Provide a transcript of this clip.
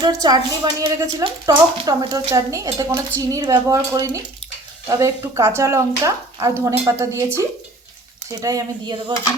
চাটনি বানিয়ে রেখেছিলাম, টক টমেটোর চাটনি, এতে কোনো চিনির ব্যবহার করিনি, তবে একটু কাঁচা লঙ্কা আর ধনে পাতা দিয়েছি, সেটাই আমি দিয়ে দেবো এখানে।